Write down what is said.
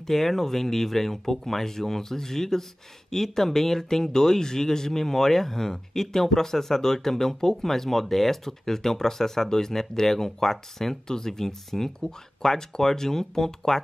Interno vem livre aí um pouco mais de 11 GB e também ele tem 2 GB de memória RAM. E tem um processador também um pouco mais modesto, ele tem um processador Snapdragon 425, quad-core de 1.4